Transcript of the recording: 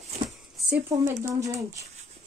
C'est pour mettre dans le junk.